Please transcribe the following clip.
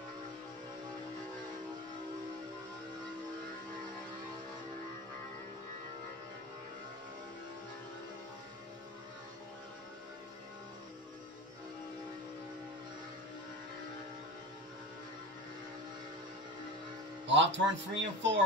Off turn 3 and 4.